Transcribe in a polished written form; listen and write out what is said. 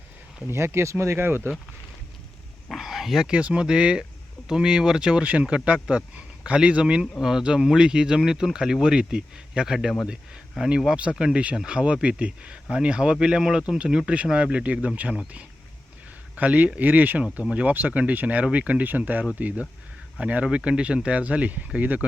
पण ह्या केसमध्ये काय होतं, ह्या केसमध्ये तुम्ही वरच्या वर शेणखत टाकतात, खाली जमीन मुळी ही जमिनीतून खाली वर येते ह्या खड्ड्यामध्ये आणि वापसा कंडिशन, हवा पिते आणि हवा पिल्यामुळं तुमचं न्यूट्रिशन अवेलेबिलिटी एकदम छान होती. खाली एरिएशन होतं, म्हणजे वापसा condition, aerobic condition तयार होती इथं आणि ॲरोबिक कंडिशन तयार झाली का इथं.